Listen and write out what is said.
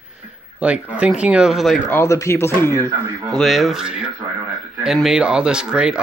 Like, thinking of, like, all the people who lived and made all this great